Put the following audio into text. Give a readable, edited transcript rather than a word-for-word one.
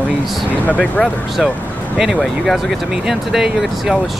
He's my big brother. So anyway, you guys will get to meet him today. You'll get to see all his